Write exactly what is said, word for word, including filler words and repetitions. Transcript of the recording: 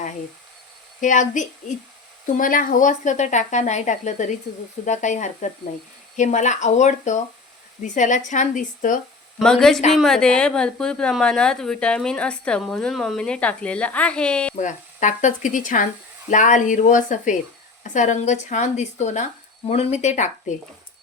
आहेत. हे अगदी तुम्हाला हवं असलं तर टाका, नाही टाकलं तरी सुद्धा काही हरकत नाही. हे मला आवडतं, दिसायला छान दिसतं. मगजबीमध्ये भरपूर प्रमाणात विटॅमिन असतं, म्हणून मम्मीने टाकलेलं आहे. बघा, टाकताच किती छान लाल, हिरवं, सफेद असा रंग छान दिसतो ना, म्हणून मी ते टाकते.